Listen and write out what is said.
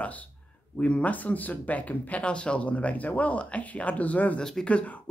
Us. We mustn't sit back and pat ourselves on the back and say, well, actually, I deserve this, because